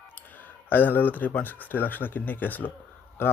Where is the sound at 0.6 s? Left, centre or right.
Left.